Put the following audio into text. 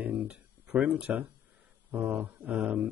perimeter are